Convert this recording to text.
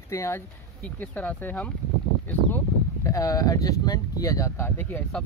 देखते हैं आज कि किस तरह से हम इसको एडजस्टमेंट किया जाता है। देखिए,